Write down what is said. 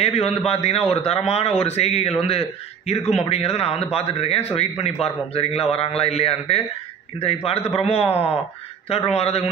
Maybe வந்து பார்த்தீங்கன்னா ஒரு தரமான ஒரு செய்கைகள் வந்து இருக்கும் அப்படிங்கிறத நான் வந்து பார்த்துட்டு இருக்கேன். ஸோ வெயிட் பண்ணி பார்ப்போம், சரிங்களா, வராங்களா இல்லையான்ட்டு. இந்த இப்போ அடுத்த promo third promo வரதுக்கு.